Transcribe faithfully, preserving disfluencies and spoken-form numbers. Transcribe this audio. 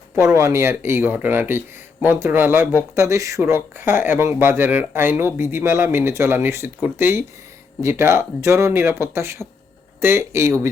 ফরওয়ানিয়ার এই ঘটনাটি। মন্ত্রণালয় ভোক্তাদের সুরক্ষা এবং বাজারের আইন ও বিধিমালা মেনে চলা নিশ্চিত করতেই যেটা জননিরাপত্তার স্বার্থে এই অভিযান।